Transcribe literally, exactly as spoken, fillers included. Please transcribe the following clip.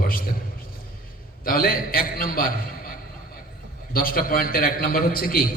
ভালোবাসতেন। তাহলে এক নাম্বার, দশটা পয়েন্টের এক নাম্বার হচ্ছে কি?